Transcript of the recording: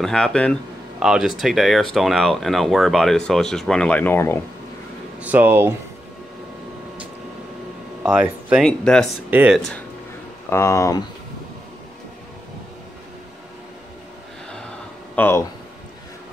Happen, I'll just take the airstone out and don't worry about it, so it's just running like normal. So I think that's it. Oh,